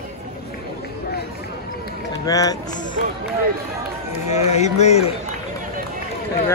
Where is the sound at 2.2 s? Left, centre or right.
Centre.